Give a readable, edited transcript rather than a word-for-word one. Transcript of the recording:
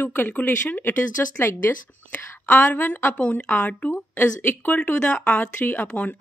Calculation, it is just like this. R1 upon R2 is equal to the R3 upon